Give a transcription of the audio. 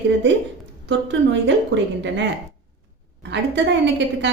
தொற்று நோய்கள் குறைகின்றன. அடுத்ததா என்ன கேட்டிருக்காங்க?